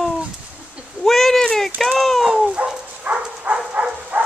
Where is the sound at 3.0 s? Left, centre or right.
Right.